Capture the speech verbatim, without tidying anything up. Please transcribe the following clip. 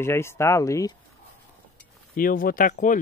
Já está ali. E eu vou estar colhendo.